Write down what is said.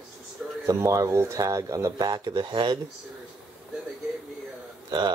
The Marvel tag on the back of the head.